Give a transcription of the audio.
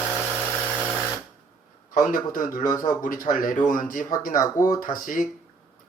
가운데 버튼을 눌러서 물이 잘 내려오는지 확인하고 다시.